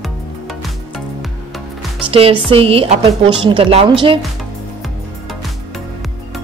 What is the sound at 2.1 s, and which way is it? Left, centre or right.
Speech, right.